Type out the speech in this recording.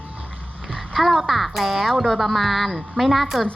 ถ้าเราตากแล้วโดยประมาณไม่น่าเกิน